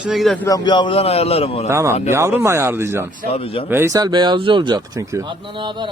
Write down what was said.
Giderse ben bu yavrudan ayarlarım ona. Anne Tamam, yavru mu ayarlayacaksın? Tabii canım. Veysel beyazcı olacak çünkü. Adnan abi.